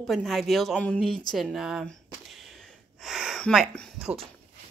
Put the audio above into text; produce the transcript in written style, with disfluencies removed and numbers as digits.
En hij wil het allemaal niet. En, maar ja, goed.